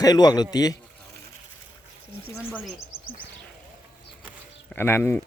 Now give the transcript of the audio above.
ข่ลวกหรือตี สิ่งที่มันบ่เละ อันนั้น